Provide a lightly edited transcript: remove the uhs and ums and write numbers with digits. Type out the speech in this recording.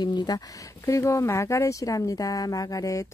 입니다. 그리고 마가렛이랍니다. 마가렛.